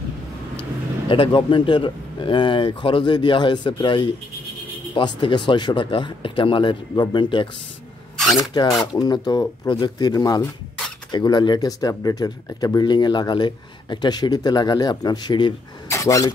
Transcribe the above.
এটা গভর্নমেন্টের খরচে দেওয়া হয়েছে প্রায় 500 থেকে 600 টাকা একটা মালের গভর্নমেন্ট ট্যাক্স। অনেকটা উন্নত প্রযুক্তির মাল এগুলা, লেটেস্ট আপডেটের। একটা বিল্ডিংয়ে লাগালে, একটা সিঁড়িতে লাগালে আপনার সিঁড়ির কোয়ালিটি।